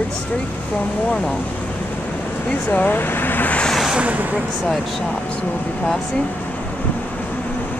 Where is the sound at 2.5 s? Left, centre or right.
Left.